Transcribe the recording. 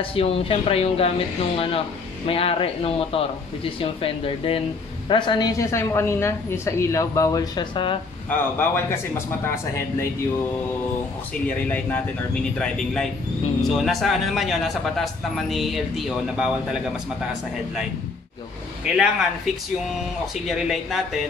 Yung syempre yung gamit nung ano, may-ari ng motor, which is yung fender. Then, Ras, ano yung sinasabi mo kanina? Yung sa ilaw, bawal siya sa... Oo, bawal kasi mas mataas sa headlight yung auxiliary light natin or mini driving light. So nasa ano naman yun, nasa batas naman ni LTO na bawal talaga mas mataas sa headlight. Go. Kailangan fix yung auxiliary light natin.